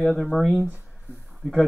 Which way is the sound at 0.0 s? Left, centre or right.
Centre.